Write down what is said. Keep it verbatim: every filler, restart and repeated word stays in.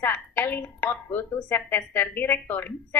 Sa, Elim, O, go to Tester directory.